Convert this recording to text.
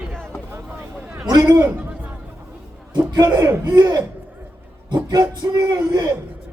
우리는 북한을 위해, 북한 주민을 위해.